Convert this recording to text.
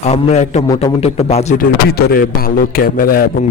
আমরা একটা মোটামুটি একটা বাজেটের ভিতরে ভালো ক্যামেরা এবং